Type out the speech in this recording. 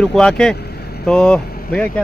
रुकवा के। तो भैया क्या।